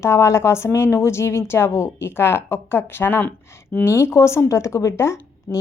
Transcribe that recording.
వాళ్ళ కోసమే నువ్వు జీవించావు. ఇక ఒక్క క్షణం నీ కోసం బ్రతుకు బిడ్డ.